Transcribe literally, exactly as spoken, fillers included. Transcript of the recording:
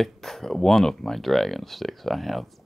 One of my dragon sticks. I have.